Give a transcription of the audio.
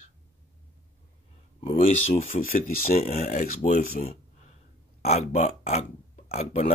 Marie sued 50 Cent and her ex-boyfriend, Agbonayinma.